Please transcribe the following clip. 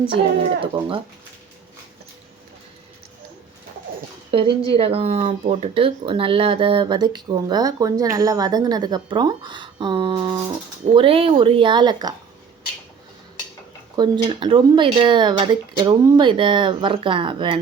ஜீரகம் எடுத்துக்கோங்க. பெருஞ்சீரகம் போட்டுட்டு நல்லா அதை வதக்கிக்கோங்க. கொஞ்சம் நல்லா வதங்கினதுக்கப்புறம் ஒரே ஒரு ஏலக்காய் கொஞ்சம், ரொம்ப இதை வறுக்க.